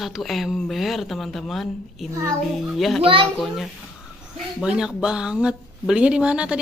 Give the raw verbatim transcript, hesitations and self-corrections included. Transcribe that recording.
Satu ember teman-teman. Ini dia imagonya. Banyak banget. Belinya di mana tadi?